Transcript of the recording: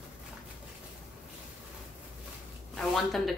I want them to